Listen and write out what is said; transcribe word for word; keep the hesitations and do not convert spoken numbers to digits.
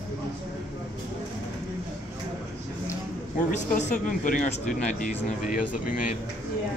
Were we supposed to have been putting our student I Ds in the videos that we made? Yeah.